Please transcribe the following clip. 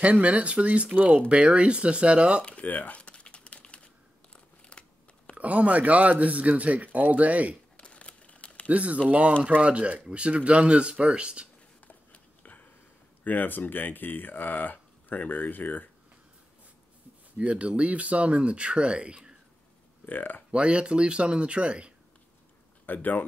10 minutes for these little berries to set up? Yeah. Oh my God, this is going to take all day. This is a long project. We should have done this first. We're going to have some Genki cranberries here. You had to leave some in the tray. Yeah. Why you have to leave some in the tray? I don't